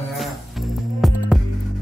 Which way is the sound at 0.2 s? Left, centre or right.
Centre.